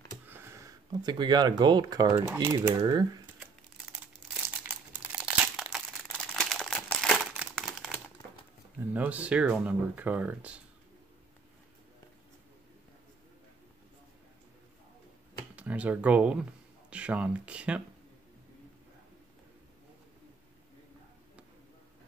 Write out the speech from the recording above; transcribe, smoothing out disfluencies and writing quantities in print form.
I don't think we got a gold card either. And no serial number cards. There's our gold, Shawn Kemp.